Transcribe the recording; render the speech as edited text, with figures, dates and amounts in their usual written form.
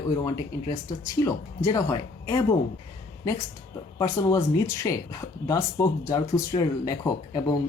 ওই রোমান্টিক ইন্টারেস্টটা ছিল যেটা হয়। এবং next person was Nietzsche, Thus Spoke জারাথুস্ট্রার লেখক এবং